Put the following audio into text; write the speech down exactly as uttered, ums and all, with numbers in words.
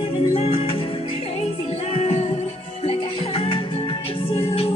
Living life crazy loud, like I have the right to.